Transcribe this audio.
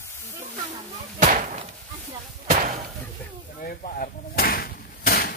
Ini Pak Harto.